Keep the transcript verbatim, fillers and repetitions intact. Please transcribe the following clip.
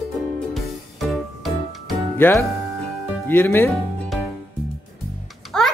Gel. yirmi.